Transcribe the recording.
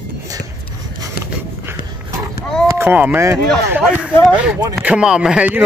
Come on, man. Come on, man. You